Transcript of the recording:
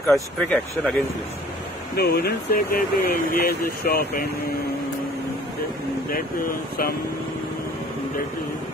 Strict action against this. The owner said that he has a shop and that some that.